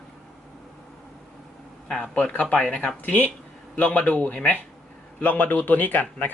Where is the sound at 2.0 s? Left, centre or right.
Left.